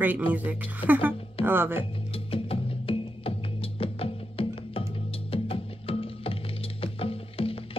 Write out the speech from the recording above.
Great music. I love it.